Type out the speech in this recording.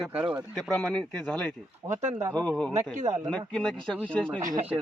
त्याप्रमाणे ते झालंय ते. होतं ना दादा? हो, होतंय. नक्की झालं ना? नक्की नक्की, विशेष नाही.